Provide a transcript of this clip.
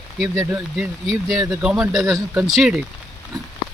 If the government doesn't concede it.